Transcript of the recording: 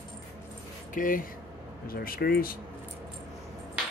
Okay, there's our screws.